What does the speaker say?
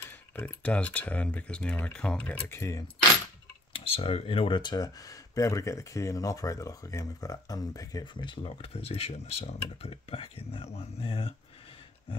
But it does turn because now I can't get the key in. So in order to be able to get the key in and operate the lock again, we've got to unpick it from its locked position. So I'm going to put it back in that one there.